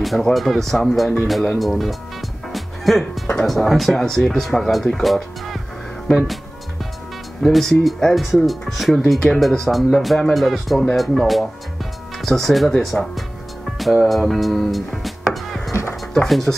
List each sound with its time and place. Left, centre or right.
0.0 s speech: centre
2.5 s music: centre
3.4 s speech: centre
7.4 s speech: centre
15.3 s wood: centre
16.1 s speech: centre